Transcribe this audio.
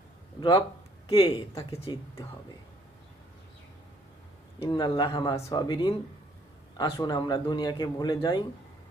রবকে তাকে চিনতে হবে। ইন্নাল্লাহা মা সাবিরিন। আসুন আমরা দুনিয়াকে ভুলে যাই।